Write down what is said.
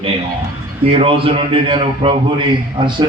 ఈ రోజు నుండి నేను ప్రభుని అనుసరి.